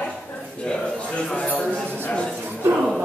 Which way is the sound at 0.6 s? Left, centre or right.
Centre.